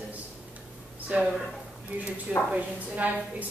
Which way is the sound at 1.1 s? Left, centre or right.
Right.